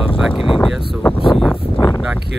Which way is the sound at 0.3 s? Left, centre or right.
Left.